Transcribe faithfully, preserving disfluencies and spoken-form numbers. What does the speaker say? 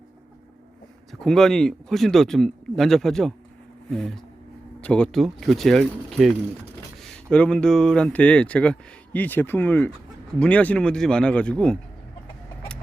자, 공간이 훨씬 더 좀 난잡하죠? 예, 저것도 교체할 계획입니다. 여러분들한테 제가 이 제품을 문의하시는 분들이 많아가지고.